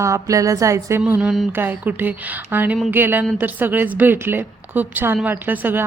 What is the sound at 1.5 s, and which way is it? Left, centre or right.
A woman's voice, right.